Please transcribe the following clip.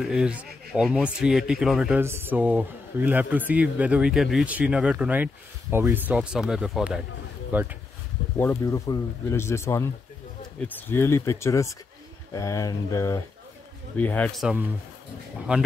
Is almost 380 kilometers, so we'll have to see whether we can reach Srinagar tonight or we stop somewhere before that. But what a beautiful village this one. It's really picturesque, and we had some 100.